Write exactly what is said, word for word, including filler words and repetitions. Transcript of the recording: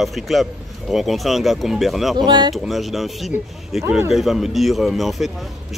Africlap, rencontrer un gars comme Bernard pendant Ouais. le tournage d'un film et que le gars il va me dire, euh, mais en fait,